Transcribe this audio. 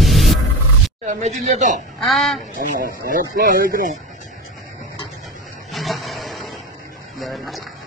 Damage ഇല്ല കേട്ടോ. എപ്പോഴും ആലോചിക്കണേ.